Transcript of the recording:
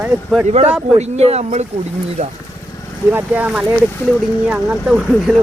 ഇവിടെ കുടുങ്ങിയ നമ്മൾ കുടുങ്ങിയതാ. ഈ മറ്റേ മലയിടുക്കിൽ കുടുങ്ങിയ അങ്ങനത്തെ കുടുങ്ങൽ.